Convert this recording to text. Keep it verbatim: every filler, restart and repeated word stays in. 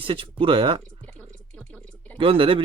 Seçip buraya gönderebilirsiniz.